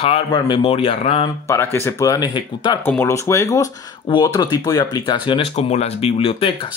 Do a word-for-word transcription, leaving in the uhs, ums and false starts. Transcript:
Hardware, memoria RAM, para que se puedan ejecutar, como los juegos u otro tipo de aplicaciones como las bibliotecas.